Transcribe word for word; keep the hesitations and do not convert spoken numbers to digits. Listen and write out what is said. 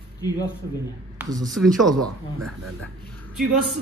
最多四根呢。这是四根翘是吧？嗯、来来来，最多四。